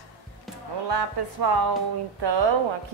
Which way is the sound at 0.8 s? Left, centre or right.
Right.